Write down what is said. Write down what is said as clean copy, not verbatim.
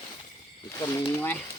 มันก็มีไหม